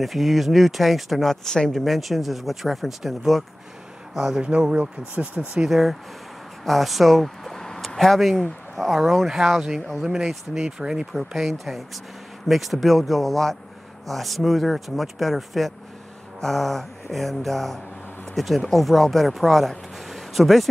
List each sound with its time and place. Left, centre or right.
0.0 s speech: centre
4.4 s speech: centre
5.6 s speech: centre
11.3 s speech: centre